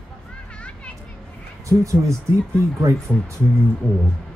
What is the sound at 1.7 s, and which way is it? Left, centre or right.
Speech, right.